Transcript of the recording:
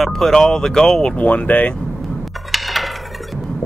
Put all the gold one day.